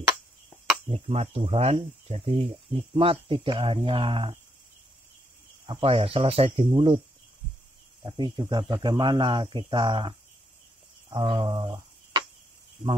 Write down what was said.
Nikmat Tuhan. Jadi nikmat tidak hanya apa ya, selesai di mulut, tapi juga bagaimana kita.